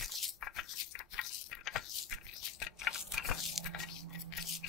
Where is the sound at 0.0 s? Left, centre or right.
Left.